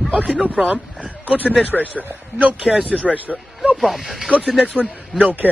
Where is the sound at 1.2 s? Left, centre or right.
Right.